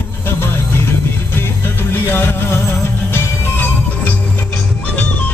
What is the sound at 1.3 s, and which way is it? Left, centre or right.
Music, left.